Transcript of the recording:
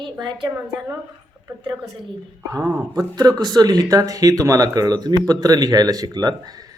बाहेरच्या माणसांना पत्र कसं लिहितात. हां, पत्र कसं लिहितात हे तुम्हाला कळलं. तुम्ही पत्र लिहायला शिकलात.